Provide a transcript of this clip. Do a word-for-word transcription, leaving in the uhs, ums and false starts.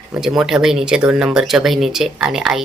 म्हणजे मोठ्या बहिणीचे, दोन नंबरच्या बहिणीचे आणि आई.